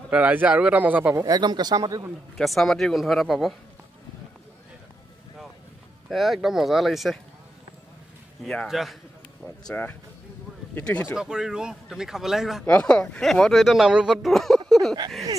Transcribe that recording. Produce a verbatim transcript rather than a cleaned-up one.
ৰাইজে আৰু এটা মজা পাব। একদম কেঁচা মাটিৰ গোন্ধ। কেঁচা মাটিৰ গোন্ধ এটা পাব। একদম মজা লাগিছে। ইয়া, মজা। ইটো সিটো। কৰি ৰুম, তুমি খাবলৈ আহিবা। অঁ, মইতো এতিয়া নামৰূপত।